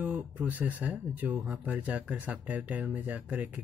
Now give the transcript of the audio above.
Process है जो वहाँ पर जाकर सबटाइटल में जाकर एक।